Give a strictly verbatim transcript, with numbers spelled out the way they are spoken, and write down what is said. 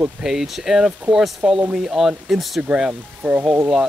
Page, and of course follow me on Instagram for a whole lot.